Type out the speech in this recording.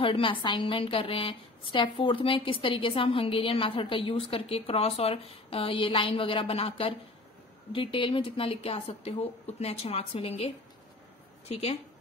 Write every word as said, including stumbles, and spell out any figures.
Third में assignment कर रहे हैं। स्टेप फोर्थ में किस तरीके से हम हंगेरियन मेथड का यूज करके क्रॉस और ये लाइन वगैरह बनाकर डिटेल में जितना लिख के आ सकते हो उतने अच्छे मार्क्स मिलेंगे, ठीक है।